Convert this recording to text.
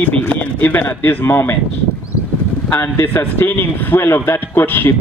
Be in even at this moment. And the sustaining fuel of that courtship.